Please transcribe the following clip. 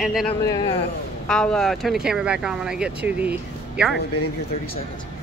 And then I'll turn the camera back on when I get to the yarn. I've only been in here 30 seconds.